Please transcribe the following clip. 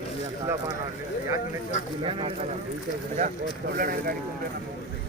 ಇಲ್ಲಪ್ಪ, ನಾನು ಯಾಕೆ.